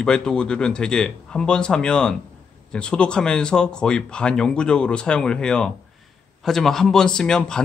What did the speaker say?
이발도구들은 되게 한 번 사면 소독하면서 거의 반영구적으로 사용을 해요. 하지만 한 번 쓰면.